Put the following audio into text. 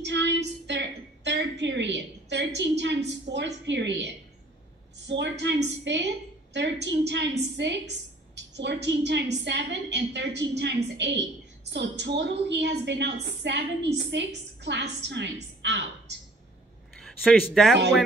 Times third period, 13 times fourth period, 4 times fifth, 13 times sixth, 14 times 7, and 13 times 8. So total, he has been out 76 class times out. So is that when